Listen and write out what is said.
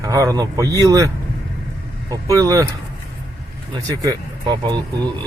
Гарно поїли, попили. Ну, тільки папа.